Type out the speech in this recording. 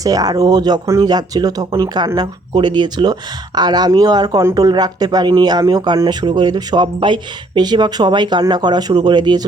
আর ও যখনই যাচ্ছিলো তখনই কান্না করে দিয়েছিলো, আর আমিও আর কন্ট্রোল রাখতে পারিনি, আমিও কান্না শুরু করে দিই। সবাই, বেশিরভাগ সবাই কান্না করা শুরু করে দিয়েছিল।